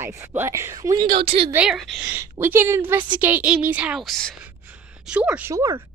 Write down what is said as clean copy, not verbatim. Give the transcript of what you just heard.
But we can go to there. We can investigate Amy's house. Sure.